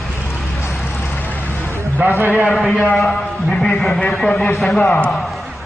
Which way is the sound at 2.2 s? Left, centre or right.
Right.